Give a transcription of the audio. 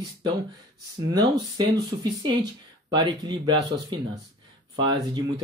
Estão não sendo suficiente para equilibrar suas finanças. Fase de muita